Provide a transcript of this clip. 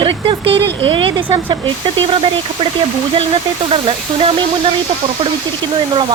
Richter സ്കെയിലിൽ 7.8 തീവ്രത രേഖപ്പെടുത്തിയ ഭൂചലനത്തെ തുടർന്ന് സുനാമി മുന്നറിയിപ്പ് പുറപ്പെടുവിച്ചിരിക്കുന്നു എന്നുള്ള.